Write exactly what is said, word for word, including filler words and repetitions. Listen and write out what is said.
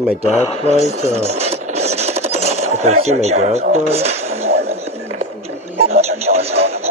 My dad play, so if I see my dad play. Hunter killer drone.